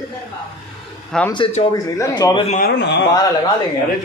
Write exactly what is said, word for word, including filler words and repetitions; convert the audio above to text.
हमसे चौबीस नहीं लगेंगे, चौबीस मारो ना, बारह लगा लेंगे। अरे।